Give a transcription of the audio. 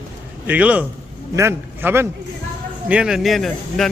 এগুলো নেন, খাবেন? নিয়ে নেন, নিয়ে নেন, নেন।